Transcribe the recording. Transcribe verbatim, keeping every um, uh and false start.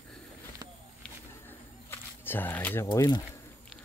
자, 이제 오이는.